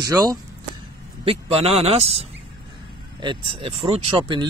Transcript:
Usual big bananas at a fruit shop in.